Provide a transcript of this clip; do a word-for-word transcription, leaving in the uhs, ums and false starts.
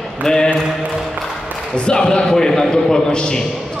Zabrakło jednak dokładności.